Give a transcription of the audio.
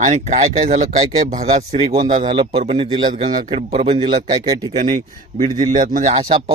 आणि काय काय झालं, काय काय भागात श्रीगोंदा झालं, परभणी जिल्ह्यात गंगाखेड, परभणी जिल्ह्यात काय काय ठिकाणी, बीड जिल्ह्यात, म्हणजे अशा.